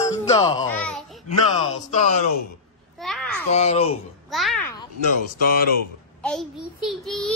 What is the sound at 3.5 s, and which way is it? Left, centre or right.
Speech, centre.